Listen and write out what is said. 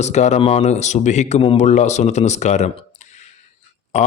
നിസ്കാരമാണ് സുബ്ഹിക്ക് മുമ്പുള്ള സുന്നത്ത് നിസ്കാരം. ആ.